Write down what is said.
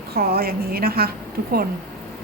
คออย่างนี้นะคะ ทุกคน